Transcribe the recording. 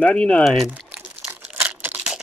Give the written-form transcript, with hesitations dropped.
99.